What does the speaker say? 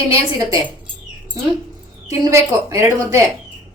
ಇನ್ನೇನು ಸಿಗುತ್ತೆ? ತಿನ್ನಬೇಕು ಎರಡು ಮುದ್ದೆ.